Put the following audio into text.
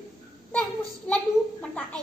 Bah, laddu, mata.